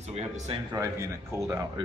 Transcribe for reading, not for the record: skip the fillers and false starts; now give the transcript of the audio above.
So we have the same drive unit called out.